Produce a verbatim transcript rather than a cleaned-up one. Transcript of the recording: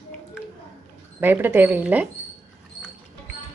பயப்பட தேவையில்லை.